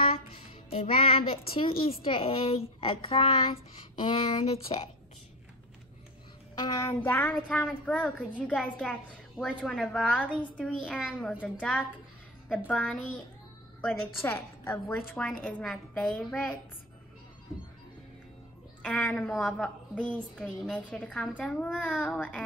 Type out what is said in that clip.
A rabbit, two Easter eggs, a cross, and a chick. And down in the comments below, could you guys guess which one of all these three animals, the duck, the bunny, or the chick, of which one is my favorite animal of these three? Make sure to comment down below.